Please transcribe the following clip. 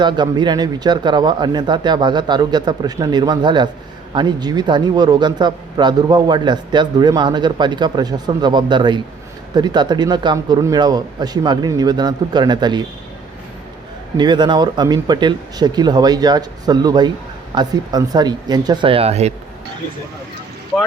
गांभीर्याने विचार करावा, अन्यथा त्या भागात आरोग्याचा प्रश्न निर्माण झाल्यास आणि जीवितहानी व रोगांचा प्रादुर्भाव वाढल्यास त्यास धुळे महानगरपालिका प्रशासन जबाबदार राहील. तरी तातडीनं काम करून मिळावं, अशी मागणी निवेदनातून करण्यात आली. निवेदनावर अमीन पटेल, शकील हवाई जहाज, सल्लूभाई, आसिफ अन्सारी यांच्या सह्या आहेत.